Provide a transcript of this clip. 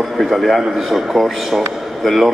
Corpo Italiano di Soccorso dell'Ordine.